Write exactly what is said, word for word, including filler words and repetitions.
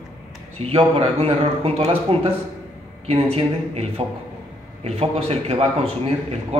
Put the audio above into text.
Si yo por algún error junto las puntas, ¿quién enciende? El foco. El foco es el que va a consumir el corte.